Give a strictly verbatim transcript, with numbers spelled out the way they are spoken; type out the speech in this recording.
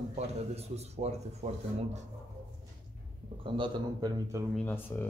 În partea de sus foarte, foarte mult. Deocamdată nu-mi permite lumina să